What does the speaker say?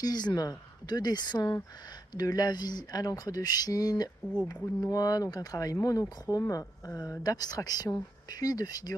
De dessin de la vie à l'encre de Chine ou au brou de noix, donc un travail monochrome d'abstraction puis de figuration.